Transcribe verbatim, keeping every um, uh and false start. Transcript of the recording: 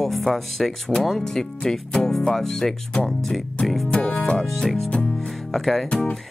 Four, five, six, one, two, three, four, five, six, one, two, three, four, five, six, one. Okay.